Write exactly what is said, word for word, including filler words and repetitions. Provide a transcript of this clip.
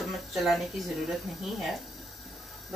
चम्मच चलाने की ज़रूरत नहीं है।